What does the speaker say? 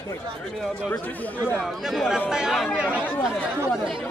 Two of them.